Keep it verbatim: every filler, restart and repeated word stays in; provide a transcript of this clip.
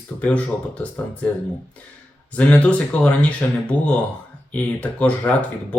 Відступившого протестантизму. Землетрус, якого раніше не було, і також град від